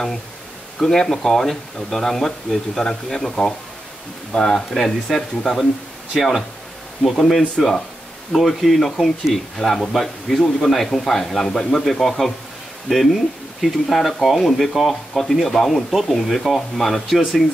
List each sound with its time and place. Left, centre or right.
0.8 s speech: centre
4.7 s speech: centre